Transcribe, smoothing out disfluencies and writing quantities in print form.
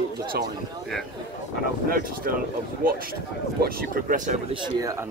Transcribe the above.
The time. Yeah. And I've noticed, I've watched you progress over this year and